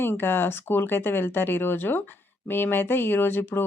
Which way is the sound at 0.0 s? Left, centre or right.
Left.